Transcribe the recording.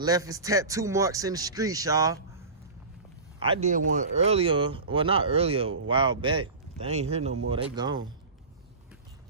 Left his tattoo marks in the streets, y'all. I did one earlier. Well, not earlier, a while back. They ain't here no more. They gone.